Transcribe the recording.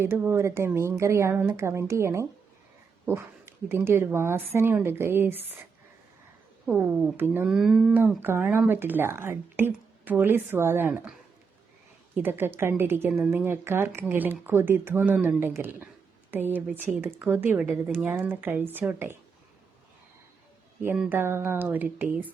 ഇതുപോലത്തെ മീൻകറിയാണോ എന്ന് കമൻറ്റ് ചെയ്യണേ. ഓഹ്, ഇതിന്റെ ഒരു വാസനയുണ്ട് ഗൈസ്. ഓ, പിന്നൊന്നും കാണാൻ പറ്റില്ല, അടിപൊളി സ്വാദാണ്. ഇതൊക്കെ കണ്ടിരിക്കുന്ന നിങ്ങൾക്കാർക്കെങ്കിലും കൊതി തോന്നുന്നുണ്ടെങ്കിൽ ദയവ് ചെയ്ത് കൊതി വിടരുത്, ഞാനൊന്ന് കഴിച്ചോട്ടെ. എന്താ ഒരു ടേസ്റ്റ്.